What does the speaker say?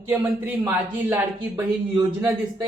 मुख्यमंत्री माझी लाडकी बहीण योजना दिसतंय.